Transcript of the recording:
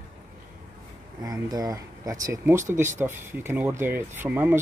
And that's it. Most of this stuff you can order it from Amazon.